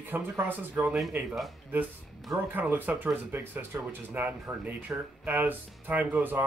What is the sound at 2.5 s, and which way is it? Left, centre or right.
Speech, right.